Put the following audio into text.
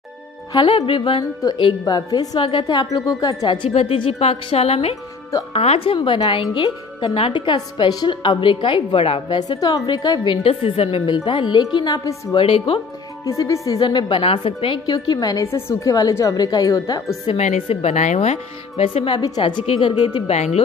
Hello everyone, तो एक बार फिर स्वागत है आप लोगों का चाची भतीजी पाकशाला में। तो आज हम बनाएंगे कर्नाटका स्पेशल अवरेकाई वड़ा। वैसे तो अवरेकाई विंटर सीजन में मिलता है, लेकिन आप इस वड़े को किसी भी सीजन में बना सकते हैं, क्योंकि मैंने इसे सूखे वाले जो अवरेकाई होता है उससे मैंने इसे बनाए हुए हैं। वैसे मैं अभी चाची के घर गई थी बैंगलोर।